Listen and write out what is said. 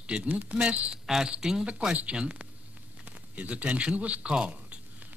Didn't miss asking the question. His attention was called.